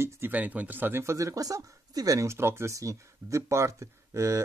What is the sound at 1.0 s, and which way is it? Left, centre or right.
Speech, right.